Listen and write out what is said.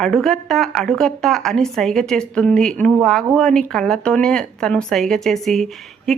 అడుగత్తా అడుగత్తా అని సైగ చేస్తుంది. నువ్వు ఆగు అని కళ్ళతోనే తను సైగ చేసి.